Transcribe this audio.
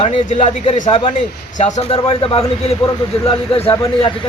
माननीय जिल्हाधिकारी साहेबांनी शासन दरबारी मागणी केली, परंतु जिल्हाधिकारी साहेबांनी या ठिकाणी.